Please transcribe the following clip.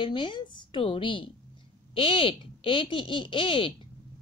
Means story. 8, A-T-E 8.